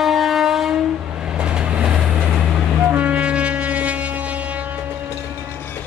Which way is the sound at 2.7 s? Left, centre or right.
Centre.